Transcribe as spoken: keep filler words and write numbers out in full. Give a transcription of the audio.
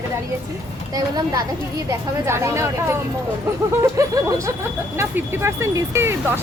দাঁড়িয়েছি, তাই বললাম দাদাকে গিয়ে দেখাবে, দাদা জানি না ওটা গিফট করবে। না, fifty percent discount দশ।